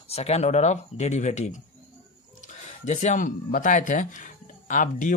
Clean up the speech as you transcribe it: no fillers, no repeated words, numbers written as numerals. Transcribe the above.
Second order of derivative. जैसे हम बताए थे, आप dy।